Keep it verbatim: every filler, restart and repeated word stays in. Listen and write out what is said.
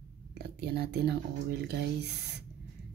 Lagyan natin ng oil, guys.